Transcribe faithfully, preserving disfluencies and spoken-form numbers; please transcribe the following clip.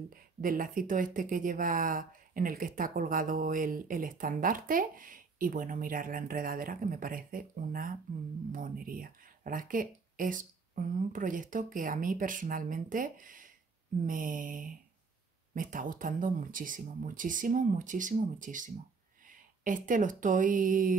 del lacito este que lleva en el que está colgado el, el estandarte. Y bueno, mirar la enredadera, que me parece una monería. La verdad es que es un proyecto que a mí personalmente me, me está gustando muchísimo, muchísimo, muchísimo, muchísimo. Este lo estoy